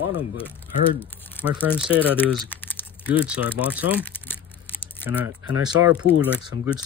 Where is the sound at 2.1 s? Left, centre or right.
Centre.